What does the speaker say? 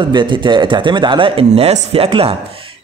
تعتمد على الناس في اكلها.